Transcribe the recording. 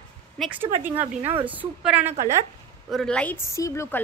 Next பார்த்தீங்க அப்படின்னா ஒரு சூப்பரான கலர், ஒரு light C blue colour.